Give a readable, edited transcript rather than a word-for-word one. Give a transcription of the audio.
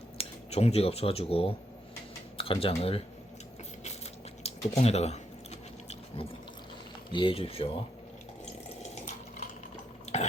종지가 없어가지고 간장을 뚜껑에다가 이해해 주십시오.